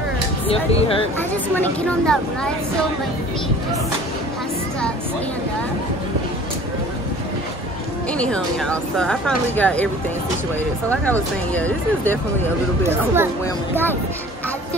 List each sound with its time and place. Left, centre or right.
0.5 s speech: centre
1.3 s speech: centre
8.1 s speech: centre
10.9 s speech: centre
12.8 s speech: centre